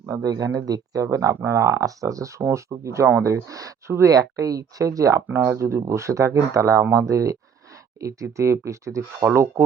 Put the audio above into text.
আপনাদের এখানে দেখতে পাবেন। আপনারা আস্তে আস্তে সমস্ত কিছু আমাদের শুধু একটাই ইচ্ছে যে আপনারা যদি বসে থাকেন তাহলে আমাদের এটিতে পেজটিতে ফলো।